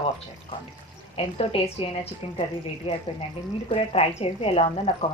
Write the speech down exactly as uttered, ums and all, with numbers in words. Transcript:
Of చేసుకోండి. ఎంతో tasty అయిన chicken curry ready అయిపోయిందండి. మీరు కూడా ట్రై చేసి ఎలా ఉందో నాకు.